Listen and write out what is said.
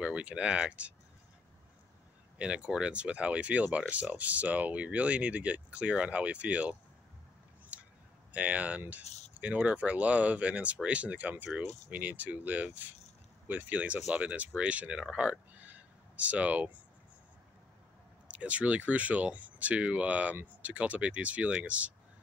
Where we can act in accordance with how we feel about ourselves. So we really need to get clear on how we feel. And in order for love and inspiration to come through, we need to live with feelings of love and inspiration in our heart. So it's really crucial to cultivate these feelings.